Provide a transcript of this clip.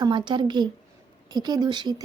समाचार घेई. एके दिवशी.